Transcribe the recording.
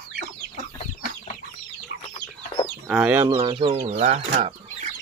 Ayam langsung lahap.